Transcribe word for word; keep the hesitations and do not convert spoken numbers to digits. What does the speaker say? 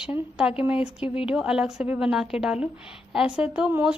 ताकि मैं इसकी वीडियो अलग से भी बना के डालूँ। ऐसे तो मोस्ट।